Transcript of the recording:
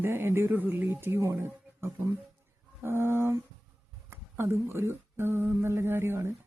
എന്റെ ഒരു റിലേറ്റീവുമാണ്. അപ്പം അതും ഒരു നല്ല കാര്യമാണ്.